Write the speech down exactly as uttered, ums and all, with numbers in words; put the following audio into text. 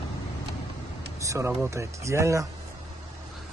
Все работает идеально.